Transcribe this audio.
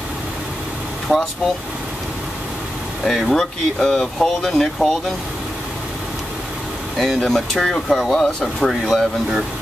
Prospal, a rookie of Holden, Nick Holden, and a material card. Wow, that's a pretty lavender.